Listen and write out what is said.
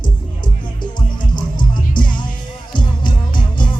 เสียเงินด้วยจะถูกปัจจัย